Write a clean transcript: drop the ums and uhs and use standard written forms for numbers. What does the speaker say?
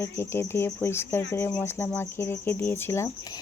কেটে ধুয়ে পরিষ্কার করে মশলা মাখিয়ে রেখে দিয়েছিলাম।